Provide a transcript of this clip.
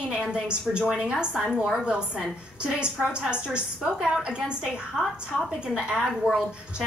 And thanks for joining us. I'm Laura Wilson. Today's protesters spoke out against a hot topic in the ag world.